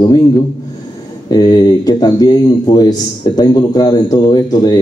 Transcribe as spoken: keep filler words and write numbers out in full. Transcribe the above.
Domingo, eh, que también pues está involucrada en todo esto de